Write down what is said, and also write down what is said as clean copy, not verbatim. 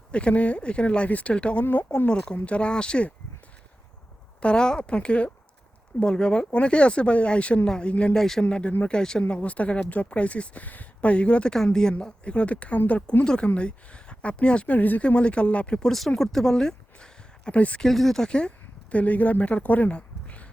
এখানে এখানে লাইফ স্টাইলটা অন্যরকম। যারা আসে তারা আপনাকে বলবে। আবার অনেকেই আছে, ভাই আইসেন না, ইংল্যান্ডে আইসেন না, ডেনমার্কে আইসেন না, অবস্থা খারাপ, জব ক্রাইসিস। ভাই এগুলাতে কান দিয়েন না, এগুলাতে কান দেওয়ার কোনো দরকার নাই। আপনি আসবেন, রিজিকের মালিক আল্লাহ। আপনি পরিশ্রম করতে পারলে, আপনার স্কিল যদি থাকে, তাহলে এগুলা ম্যাটার করে না।